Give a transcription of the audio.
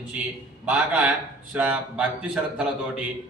బాగా భక్తి శ్రద్ధలతోటి.